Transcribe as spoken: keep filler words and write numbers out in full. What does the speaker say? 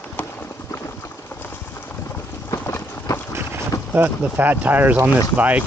But the fat tires on this bike.